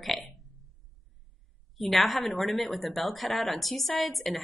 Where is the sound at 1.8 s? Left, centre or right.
Centre.